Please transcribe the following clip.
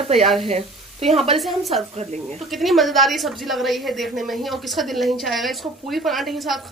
तैयार है। तो यहाँ पर इसे हम सर्व कर लेंगे। तो कितनी मज़ेदार ये सब्जी लग रही है देखने में ही, और किसका दिल नहीं चाहेगा इसको पूरी पराठे के साथ।